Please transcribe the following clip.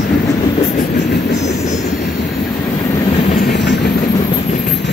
(no speech)